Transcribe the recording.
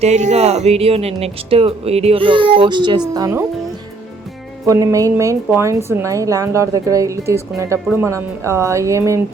డీటెయిల్గా వీడియో నేను నెక్స్ట్ వీడియోలో పోస్ట్ చేస్తాను. కొన్ని main main points ఉన్నాయి. ల్యాండ్ లార్డ్ దగ్గర ఇల్లు తీసుకునేటప్పుడు మనం ఏమేమి.